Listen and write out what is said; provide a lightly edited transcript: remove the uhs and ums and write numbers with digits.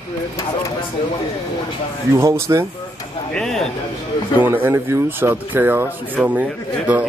You hosting? Yeah. Doing the interview. Shout out to Kayoss. You feel me? The